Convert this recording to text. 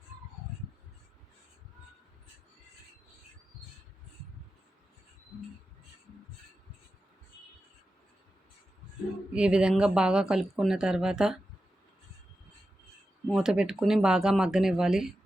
ఈ విధంగా బాగా కలుపుకున్న తర్వాత మూత పెట్టుకుని బాగా మగ్గనివ్వాలి.